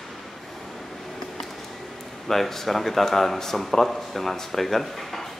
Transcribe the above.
Baik, sekarang kita akan semprot dengan spray gun.